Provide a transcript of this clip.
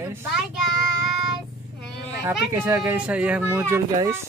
Bye guys. Happy kay siya guys sa iyang module guys.